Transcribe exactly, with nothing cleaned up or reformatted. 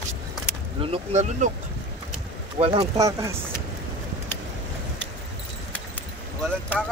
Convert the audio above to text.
Lunok na lunok. Walang takas. Walang takas.